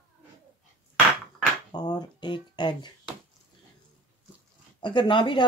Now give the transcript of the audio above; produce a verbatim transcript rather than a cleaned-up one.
और एक एग। अगर ना भी।